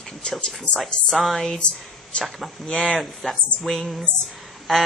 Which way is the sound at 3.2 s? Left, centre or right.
Centre.